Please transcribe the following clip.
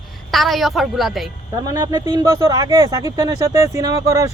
তারা এই অফারগুলো দেয়। তার মানে আপনি 3 বছর আগে সাকিব খানের সাথে সিনেমা করার।